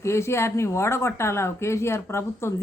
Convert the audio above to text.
కేసీఆర్ని ఓడగొట్టాలా, కేసీఆర్ ప్రభుత్వం.